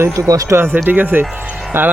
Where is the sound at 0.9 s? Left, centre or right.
Right.